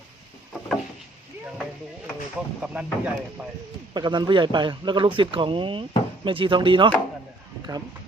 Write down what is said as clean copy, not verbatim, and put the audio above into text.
ยังไม่รู้เออเพราะกำนันผู้ใหญ่ไป ไปกำนันผู้ใหญ่ไป แล้วก็ลูกศิษย์ของแม่ชีทองดีเนาะ นั่นแหละ ครับ